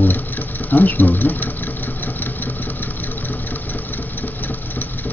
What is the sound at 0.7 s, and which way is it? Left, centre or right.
Speech, left.